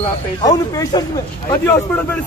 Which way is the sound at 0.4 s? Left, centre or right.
Centre.